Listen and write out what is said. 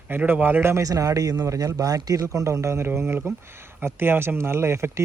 അതിന്റെ കൂടെ validamycin add ചെയ്യുമെന്ന് പറഞ്ഞാൽ ബാക്ടീരിയൽ കൊണ്ടുണ്ടാകുന്ന രോഗങ്ങൾക്കും അത്യാവശ്യം നല്ല എഫക്റ്റീവ്.